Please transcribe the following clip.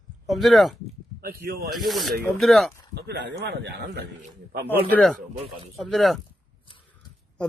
엎드려. 아, 귀여워. 애교 본다, 애교. 엎드려. 엎드려, 안 말하지, 안 한다, 지금. 밥 엎드려. 뭘 가졌어? 엎드려.